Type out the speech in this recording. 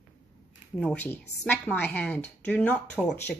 Naughty. Smack my hand. Do not torture.